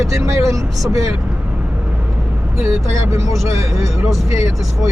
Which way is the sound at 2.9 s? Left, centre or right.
Right.